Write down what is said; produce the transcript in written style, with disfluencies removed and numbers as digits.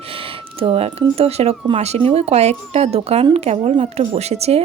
তো এখন তো সেরকম আসেনি, ওই কয়েকটা দোকান কেবলমাত্র বসেছে।